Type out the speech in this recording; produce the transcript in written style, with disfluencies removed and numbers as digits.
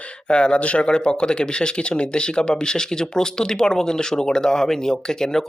রাজ্য সরকারের পক্ষ থেকে বিশেষ কিছু নির্দেশিকা বা বিশেষ কিছু প্রস্তুতি পর্ব কিন্তু শুরু করে দেওয়া হবে নিয়োগকে কেন্দ্র।